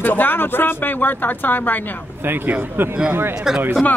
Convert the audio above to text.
Donald Trump ain't worth our time right now. Thank you. Yeah. No, he's not.